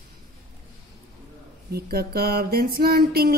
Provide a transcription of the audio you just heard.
Make a curve, then slanting.